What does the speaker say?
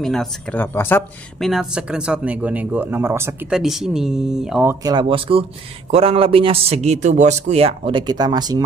Minat screenshot WhatsApp, minat screenshot nego-nego nomor WhatsApp kita di sini. Oke lah bosku, kurang lebihnya segitu bosku ya. Udah kita masing.